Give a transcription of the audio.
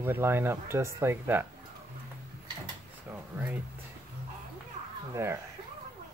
Would line up just like that. So right there.